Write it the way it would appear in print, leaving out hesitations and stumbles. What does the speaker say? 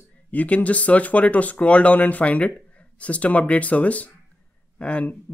You can just search for it or scroll down and find it, System Update Service. And